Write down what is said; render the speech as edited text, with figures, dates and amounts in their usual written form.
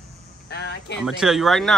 I can't I'm gonna tell you right now.